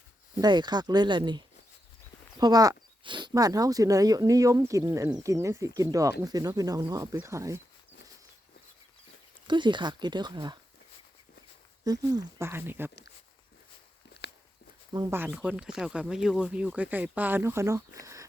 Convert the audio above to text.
ได้คักเลยล่ะนี่ เพราะว่าบ้านเฮาสินิยมกินจังซี่กินดอกจังซี่เนาะพี่น้องเนาะเอาไปขาย ก็สิคักอยู่เด้อค่ะป่านี่ครับ บางบ้านคนเขาเจ้าก็มาอยู่ใกล้ๆป่าเนาะค่ะเนาะ